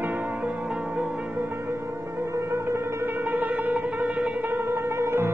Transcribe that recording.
(no speech)